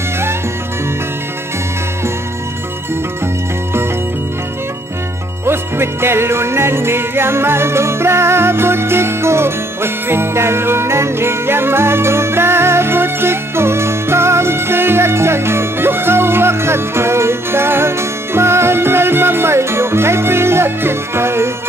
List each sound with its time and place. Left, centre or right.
5.4 s music: right